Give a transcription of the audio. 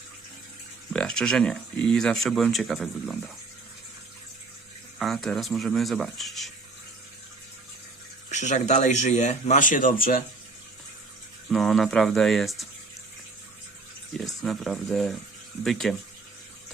Bo ja szczerze nie. I zawsze byłem ciekaw, jak wygląda. A teraz możemy zobaczyć. Krzyżak dalej żyje, ma się dobrze. No, naprawdę jest. Jest naprawdę bykiem.